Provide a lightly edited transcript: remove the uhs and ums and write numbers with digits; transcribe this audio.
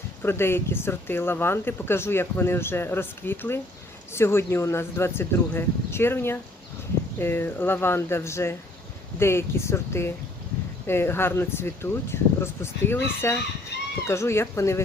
Про деякі сорти лаванди, покажу, як вони вже розквітли. Сьогодні у нас 22 червня. Лаванда вже деякі сорти гарно цвітуть, розпустилися. Покажу, як вони виглядають.